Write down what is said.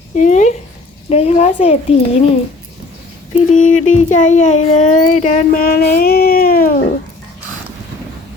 เอ๊ะโดยเฉพาะเศรษฐีนี่ พี่ดีดีใจใหญ่เลย เดินมาแล้ว